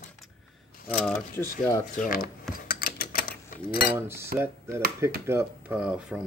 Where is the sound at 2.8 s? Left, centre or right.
Left.